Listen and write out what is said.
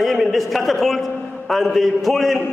Him in this catapult and they pull him.